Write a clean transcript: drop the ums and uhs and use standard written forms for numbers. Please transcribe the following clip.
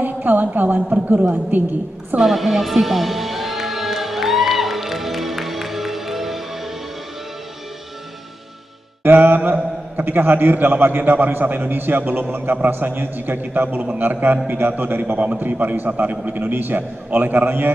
Kawan-kawan perguruan tinggi. Selamat menyaksikan. Dan ketika hadir dalam agenda Pariwisata Indonesia, belum lengkap rasanya jika kita belum mendengarkan pidato dari Bapak Menteri Pariwisata Republik Indonesia. Oleh karenanya,